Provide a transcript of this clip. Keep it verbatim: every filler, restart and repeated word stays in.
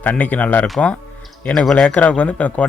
தண்ணிக்கு நல்லாயிருக்கும். ஏன்னா இவ்வளோ ஏக்கராவுக்கு வந்து இப்போ.